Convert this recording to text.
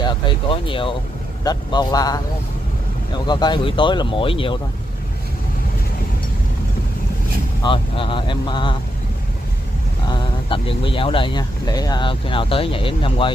Cây cối nhiều, đất bao la, nhưng mà có cái buổi tối là muỗi nhiều thôi. Thôi em tạm dừng video ở đây nha, để khi nào tới nhà Yến em quay.